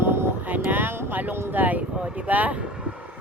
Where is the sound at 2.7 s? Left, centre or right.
Right.